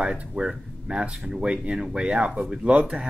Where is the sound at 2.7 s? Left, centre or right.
Right.